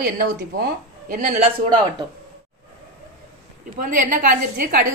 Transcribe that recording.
எண்ணெய் ஊற்றிப்போம். எண்ணெய் நல்லா சூடாகட்டும். இப்போ வந்து எண்ணெய் காஞ்சிருச்சு. கடுகு.